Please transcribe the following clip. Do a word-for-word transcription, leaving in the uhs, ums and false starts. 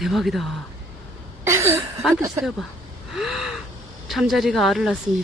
대박이다. 반드시 세워봐. 잠자리가 알을 낳습니다.